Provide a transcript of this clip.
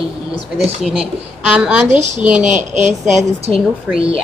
Use for this unit. On this unit, it says it's tangle free.